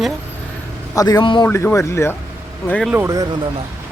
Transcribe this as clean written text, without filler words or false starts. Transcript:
അധികം മുകളിലേക്ക് വരില്ല. അങ്ങനെയൊക്കെ ലോഡ് കയറുന്നതാണ്.